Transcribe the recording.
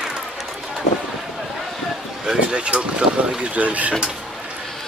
Öyle çok daha güzelsin.